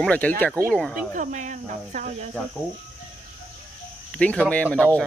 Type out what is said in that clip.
Cũng là chữ Trà Cú luôn à? Tiếng Khmer đọc sao vậy? Trà Cú. Tiếng Khmer mình đọc sao?